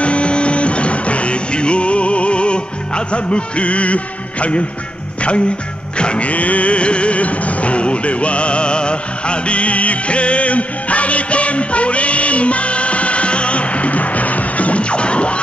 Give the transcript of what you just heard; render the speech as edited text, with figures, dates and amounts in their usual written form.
敵を欺く影影影、俺はハリケーン、ハリケーンポリマン。